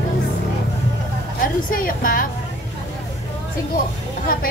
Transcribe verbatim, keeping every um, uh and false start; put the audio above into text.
Harusnya ya, Pak. Sing kok H P.